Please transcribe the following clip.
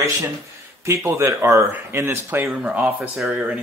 People that are in this playroom or office area or anything.